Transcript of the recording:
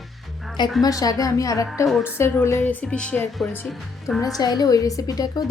এক মাস আগে আমি আর একটা ওটসের রোলের রেসিপি শেয়ার করেছি, তোমরা চাইলে ওই রেসিপিটাকেও।